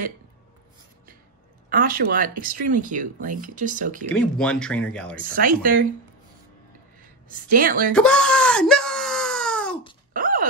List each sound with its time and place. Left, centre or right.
1.7 s speech: right
4.1 s speech: centre
5.1 s speech: right
7.4 s speech: right
7.9 s wail: centre
10.1 s a sound: right